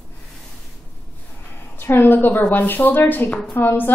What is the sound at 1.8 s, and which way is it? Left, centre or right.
A woman's voice, left.